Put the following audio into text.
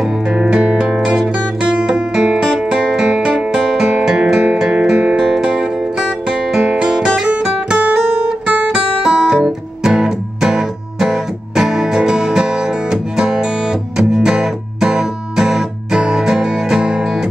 (no speech)